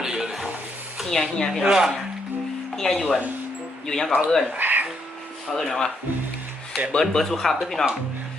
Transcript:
เยอะเลย เฮียเฮียพี่น้องเฮียเฮียหยวนอยู่ยังก็เขาเอิ้น หยังวะ เบิร์ดสุครับด้วยพี่น้อง